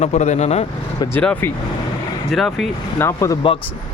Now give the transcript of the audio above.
போகிறது என்னென்னா, இப்போ ஜிராஃபி 40 பாக்ஸ்.